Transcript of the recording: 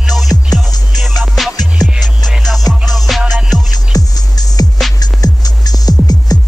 Know you in my fucking head when I'm walking around. I know you.